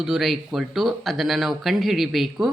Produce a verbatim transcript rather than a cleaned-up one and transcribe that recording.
ದೂರ equal to ಅದನ್ನು ನಾವು ಕಂಡುಹಿಡಿಬೇಕು.